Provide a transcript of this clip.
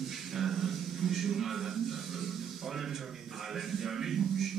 He, Müşirun Alem Alem Cami. Alem Cami.